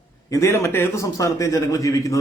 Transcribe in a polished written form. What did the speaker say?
ഇന്ത്യയിലെ മറ്റേത് സംസ്ഥാനത്തെയും ജനങ്ങൾ ജീവിക്കുന്നത്.